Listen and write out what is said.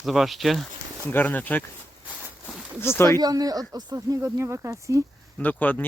Zobaczcie, garneczek. Zostawiony od ostatniego dnia wakacji. Dokładnie.